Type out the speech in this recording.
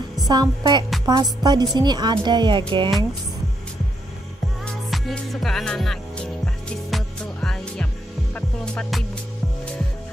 Sampai pasta di sini ada ya, gengs. Ini kesukaan anak ini pasti soto ayam 44.000.